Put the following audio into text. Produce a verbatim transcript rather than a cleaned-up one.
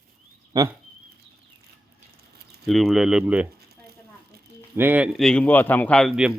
ฮะ ลืมเลยลืมเลย ไปตลาดเมื่อกี้ นี่นี่คือว่าทำข้าวเตรียม